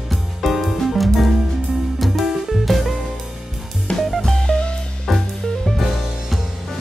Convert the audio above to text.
(no speech)